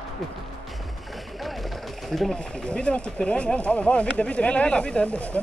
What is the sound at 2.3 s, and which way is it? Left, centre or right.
Speech, centre.